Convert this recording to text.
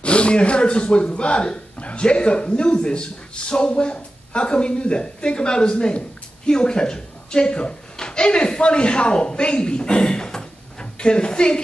When the inheritance was divided, Jacob knew this so well. How come he knew that? Think about his name. Heel catcher, Jacob. Ain't it funny how a baby can think